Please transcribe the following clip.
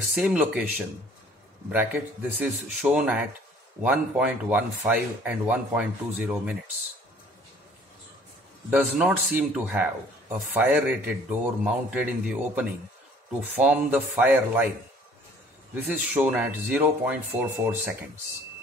Same location, bracket, this is shown at 1.15 and 1.20 minutes. Does not seem to have a fire rated door mounted in the opening to form the fire line. This is shown at 0.44 seconds.